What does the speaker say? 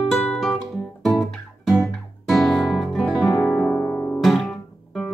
(no speech)